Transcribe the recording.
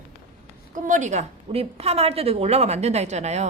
끝머리가 우리 파마 할 때도 이거 올라가면 안 된다 했잖아요.